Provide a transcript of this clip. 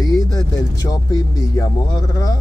Y desde el Shopping Villamorra.